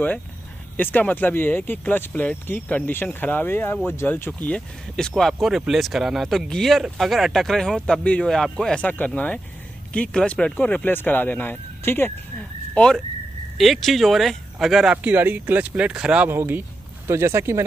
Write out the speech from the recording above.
है, इसका मतलब ये है कि क्लच प्लेट की कंडीशन ख़राब है या वो जल चुकी है, इसको आपको रिप्लेस कराना है। तो गियर अगर अटक रहे हो तब भी जो है आपको ऐसा करना है कि क्लच प्लेट को रिप्लेस करा देना है, ठीक है। और एक चीज़ और है, अगर आपकी गाड़ी की क्लच प्लेट ख़राब होगी तो जैसा कि मैंने